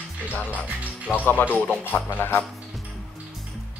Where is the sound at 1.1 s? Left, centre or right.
Left.